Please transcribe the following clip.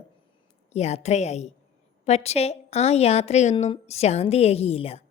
യാത്രയായി. പക്ഷേ ആ യാത്രയൊന്നും ശാന്തിയേകിയില്ല.